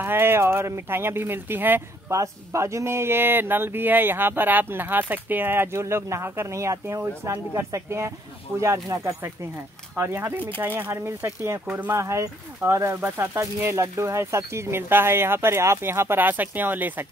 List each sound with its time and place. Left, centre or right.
0.0 s speech: right
2.0 s speech: right